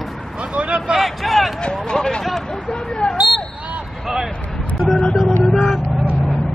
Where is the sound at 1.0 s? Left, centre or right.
Centre.